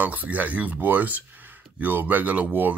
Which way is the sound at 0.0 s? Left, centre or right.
Right.